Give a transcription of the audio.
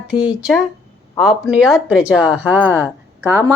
చ ఆప్నుయాత్ ప్రజాః.